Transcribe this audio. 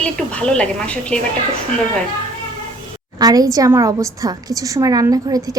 একটু ভালো লাগে, মাংসের ফ্লেভারটা খুব সুন্দর হয়। আর এই যে আমার অবস্থা, কিছু সময় রান্নাঘরে থেকে।